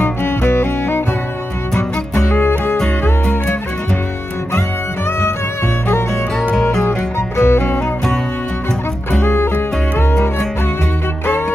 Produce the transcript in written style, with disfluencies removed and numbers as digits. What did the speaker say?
(no speech)